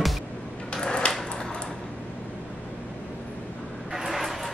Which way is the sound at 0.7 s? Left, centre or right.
Centre.